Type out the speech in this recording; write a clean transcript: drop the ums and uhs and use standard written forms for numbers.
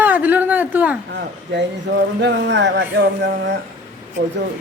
അതിലൊന്ന് എത്തുവാ. ആ, ചൈനീസ് ഓറഞ്ചാണെന്ന് മറ്റേ ഓറഞ്ചാണെന്ന് കുറച്ച്.